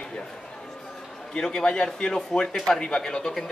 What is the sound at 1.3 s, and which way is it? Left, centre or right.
A man's voice, left.